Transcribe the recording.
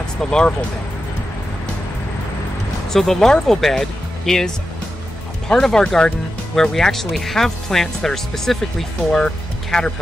That's the larval bed. So the larval bed is a part of our garden where we actually have plants that are specifically for caterpillars.